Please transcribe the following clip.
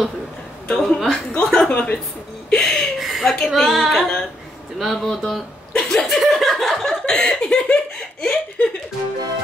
腐。丼ご飯は別に分けていいかな。じゃ麻婆丼。え。